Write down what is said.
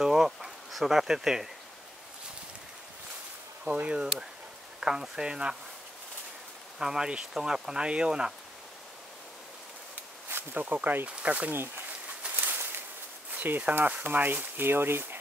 を育てて、こういう閑静な、あまり人が来ないような、どこか一角に小さな住まい、いおり。